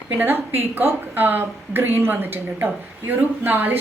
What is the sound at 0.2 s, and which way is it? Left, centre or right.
A woman's voice, right.